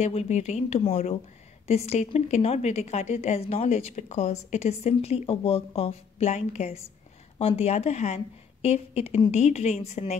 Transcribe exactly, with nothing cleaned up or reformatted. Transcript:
There will be rain tomorrow, this statement cannot be regarded as knowledge because it is simply a work of blind guess. On the other hand, if it indeed rains the next